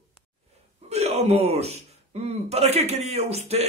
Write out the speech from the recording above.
Veamos, ¿para qué quería usted